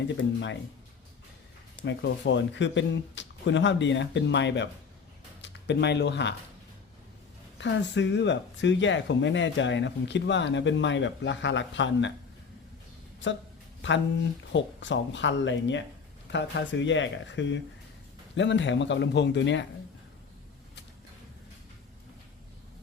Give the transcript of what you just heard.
นี่จะเป็นไม ไมโครโฟน คือเป็นคุณภาพดีนะ เป็นไมค์แบบ เป็นไมค์โลหะ ถ้าซื้อแบบซื้อแยกผมไม่แน่ใจนะ ผมคิดว่านะ เป็นไมค์แบบราคาหลักพันอะ สัก1,600 2,000อะไรเงี้ย ถ้าซื้อแยกอะคือ แล้วมันแถมมากับลำโพงตัวเนี้ย